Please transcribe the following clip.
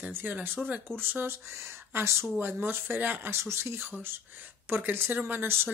Atención a sus recursos, a su atmósfera, a sus hijos, porque el ser humano es solo.